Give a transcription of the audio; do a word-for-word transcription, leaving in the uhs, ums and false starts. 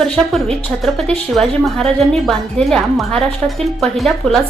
वर्षापूर्वी छत्रपती शिवाजी महाराजांनी बांधलेल्या महाराष्ट्रातील पहिल्या पुलाचं.